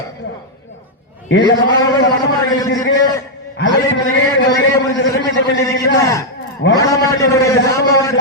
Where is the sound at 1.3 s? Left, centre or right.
Left.